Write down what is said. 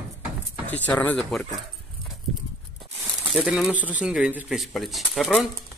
Chicharrones de puerco. Ya tenemos nuestros ingredientes principales: chicharrón.